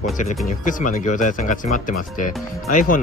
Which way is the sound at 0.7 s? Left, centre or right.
Left.